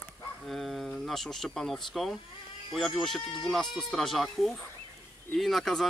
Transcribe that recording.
naszą szczepanowską. Pojawiło się tu 12 strażaków i